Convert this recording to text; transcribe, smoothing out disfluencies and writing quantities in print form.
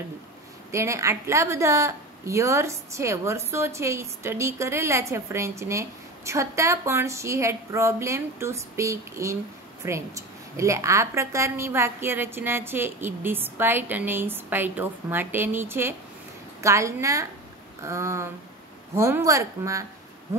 તેણે આટલા બધા યર્સ છે, વર્ષો છે, એ સ્ટડી કરેલા છે ફ્રેન્ચને, છતાં પણ she had problem to speak in French. એટલે આ પ્રકારની વાક્ય રચના છે એ ડિસ્પાઇટ અને in spite of માટેની છે. કાલના હોમવર્કમાં. હું